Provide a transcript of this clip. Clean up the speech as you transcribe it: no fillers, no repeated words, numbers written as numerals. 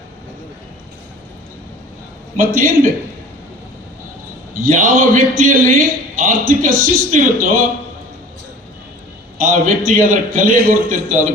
ಮತ್ತೇನು ಬೇಕು? ಯಾವ ವ್ಯಕ್ತಿಯಲ್ಲಿ ಆರ್ಥಿಕ ಶಿಸ್ತಿರುತ್ತೋ ಆ ವ್ಯಕ್ತಿಗೆ ಅದರ ಕಲೆ ಗೊತ್ತಿರ್ತದೆ. ಅದು.